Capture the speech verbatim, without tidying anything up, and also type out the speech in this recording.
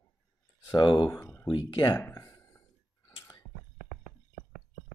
So we get